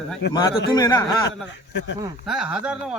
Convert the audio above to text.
मग आता तुम्ही ना हा. नाही, हजार.